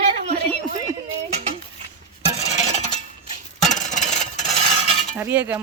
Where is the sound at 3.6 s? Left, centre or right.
Left.